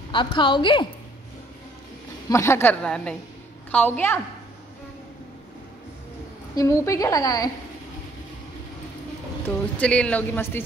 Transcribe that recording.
आप खाओगे? मना कर रहा है, नहीं खाओगे आप? ये मुंह पे क्या लगा है? तो चलिए इन लोगों की मस्ती।